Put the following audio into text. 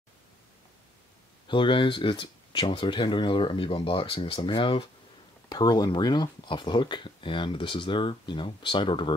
Hello guys, it's John with I'm doing another Amiibo unboxing. This time we have Pearl and Marina off the hook, and this is their, side order version.